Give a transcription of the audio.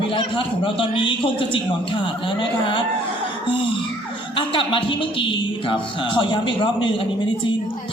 วิไลพัฒน์ของเราตอนนี้คงจะจิกหมอนขาดแล้วนะคะ อ่ะกลับมาที่เมื่อกี้ ครับ ขอย้ำอีกรอบหนึ่งอันนี้ไม่ได้จิ้น